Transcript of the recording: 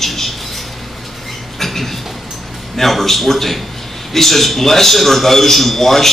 Now, verse 14. He says, blessed are those who wash